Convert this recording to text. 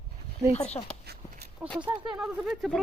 Дивіться. Хорошо. Ось все, що треба зробити, це просто.